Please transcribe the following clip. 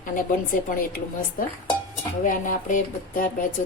અને બનશે પણ એટલું મસ્ત. હવે આને આપણે બધા બાજુ.